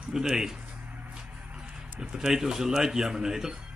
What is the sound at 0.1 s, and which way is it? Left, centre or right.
Speech, centre.